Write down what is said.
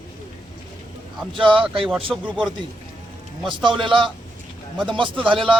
आमच्या काही व्हॉट्सअप ग्रुपवरती मस्तावलेला, मदमस्त झालेला.